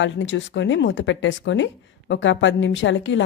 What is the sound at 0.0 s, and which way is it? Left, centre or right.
Speech, left.